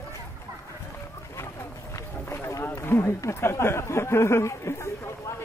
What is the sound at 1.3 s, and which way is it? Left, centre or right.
Run, left.